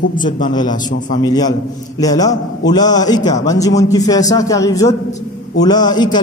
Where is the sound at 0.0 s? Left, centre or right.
Left.